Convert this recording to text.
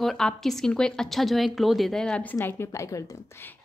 और आपकी स्किन को एक अच्छा जो है ग्लो देता है अगर आप इसे नाइट में अप्लाई करते हो।